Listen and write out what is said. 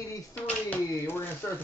83. We're going to start the